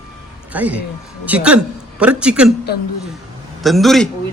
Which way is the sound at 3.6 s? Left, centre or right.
Centre.